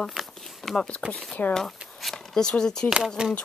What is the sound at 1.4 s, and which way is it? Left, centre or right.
Speech, centre.